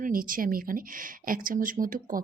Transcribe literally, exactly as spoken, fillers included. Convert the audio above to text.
নিচ্ছি আমি এখানে এক চামচ মতো।